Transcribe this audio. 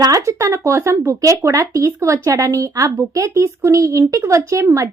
రాజు తన కోసం బుకే కూడా తీసుకువచ్చాడని, ఆ బుకే తీసుకుని ఇంటికి వచ్చే.